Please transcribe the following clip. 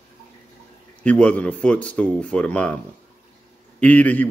He wasn't a footstool for the mama. Either he